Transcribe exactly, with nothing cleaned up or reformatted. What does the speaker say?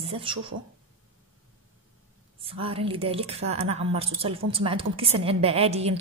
بزاف، شوفوا صغارين، لذلك فأنا عمرته حتى الفم. نتوما عندكم كيسان عنبة عاديين.